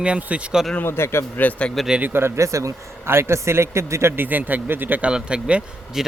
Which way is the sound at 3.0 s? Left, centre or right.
Right.